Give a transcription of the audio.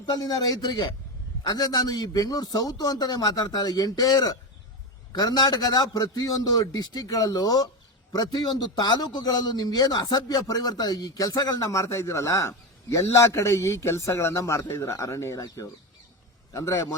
ಅಲ್ಲಿನ ರೈತರಿಗೆ, ಅಂದ್ರೆ ನಾನು ಈ ಬೆಂಗಳೂರು ಸೌತ್ ಅಂತಾನೆ ಮಾತಾಡ್ತಾ ಇಲ್ಲ, ಎಂಟೈರ್ ಕರ್ನಾಟಕದ ಪ್ರತಿಯೊಂದು ಡಿಸ್ಟಿಕ್ಗಳಲ್ಲೂ, ಪ್ರತಿಯೊಂದು ತಾಲೂಕುಗಳಲ್ಲೂ ನಿಮ್ಗೇನು ಅಸಭ್ಯ ಪರಿವರ್ತನೆ ಈ ಕೆಲಸಗಳನ್ನ ಮಾಡ್ತಾ ಇದ್ದೀರಲ್ಲ, ಎಲ್ಲಾ ಕಡೆ ಈ ಕೆಲಸಗಳನ್ನ ಮಾಡ್ತಾ ಇದ್ದೀರ ಅರಣ್ಯ ಇಲಾಖೆಯವರು. ಅಂದ್ರೆ.